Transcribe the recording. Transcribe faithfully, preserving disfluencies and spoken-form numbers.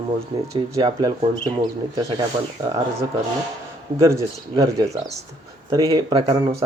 मोजणीचे जे आपल्याला कोणते मोजणी त्यासाठी आपण अर्ज करणं गरजेचं गरजेचं असतं. तरी हे प्रकारानुसार.